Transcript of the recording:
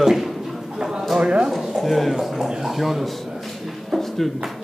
Oh, yeah? Yeah. Jonas, student.